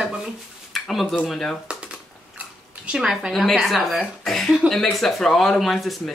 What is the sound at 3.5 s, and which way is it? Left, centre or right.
Speech, centre.